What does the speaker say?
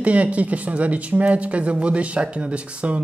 Tem aqui questões aritméticas, eu vou deixar aqui na descrição.